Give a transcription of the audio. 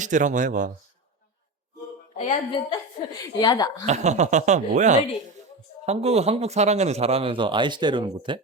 してる 한번 해봐. いや、絶対、やだ。 뭐야? 無理。 한국 사랑하는 잘하면서 愛してる는 못해?